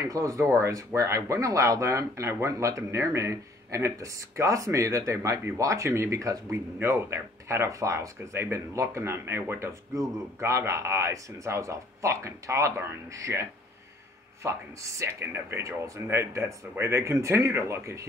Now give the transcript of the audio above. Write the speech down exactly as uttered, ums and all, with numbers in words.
Closed doors where I wouldn't allow them and I wouldn't let them near me. And it disgusts me that they might be watching me because we know they're pedophiles because they've been looking at me with those goo goo gaga eyes since I was a fucking toddler and shit. Fucking sick individuals. And they, that's the way they continue to look at